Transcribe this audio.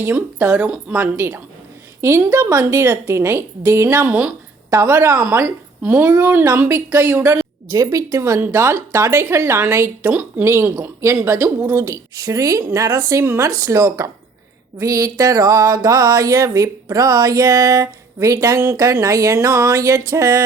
தரும் மந்திரம். இந்த மந்திரத்தினை தினமும் தவறாமல் முழு நம்பிக்கையுடன் ஜெபித்து வந்தால் தடைகள் அனைத்தும் நீங்கும் என்பது உறுதி. ஸ்ரீ நரசிம்மர் ஸ்லோகம். வீதராகாய விப்ராய விடங்கநயனாய ச.